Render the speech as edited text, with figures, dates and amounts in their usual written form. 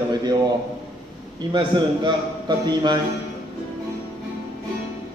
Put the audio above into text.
会著哦，伊莫说人佮甜麦。